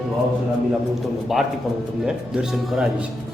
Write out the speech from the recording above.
વાવ લાંબી લાંબી હું તમને બહારથી પણ હું તમને દર્શન કરાવીશ.